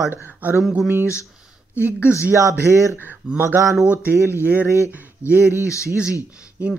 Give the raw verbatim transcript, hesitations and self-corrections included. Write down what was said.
Arumgumis Igziabher Magano Tel Yere Yeri Sizi. In.